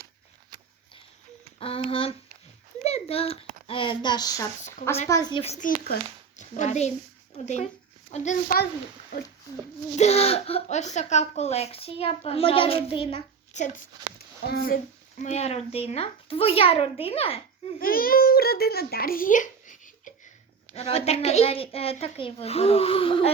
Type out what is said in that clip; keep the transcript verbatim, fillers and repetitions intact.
Ага. Да-да. Е, Даша, а з пазлів скільки? Один. Один. Один пазл. Да. Ось така колекція. Моя Пожалуй, родина. Це, м, це Моя родина. Твоя родина? Ну, родина Дар'ї. Отакий? Родина Дар'ї. Е, такий вибору.